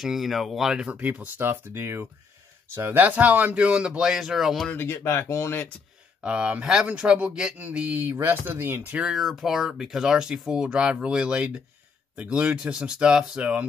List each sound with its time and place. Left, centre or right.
0.0 s speech: centre
0.8 s speech: right; by 4.6 s centre
4.7 s speech: left
6.2 s speech: centre
7.5 s speech: right
8.9 s speech: centre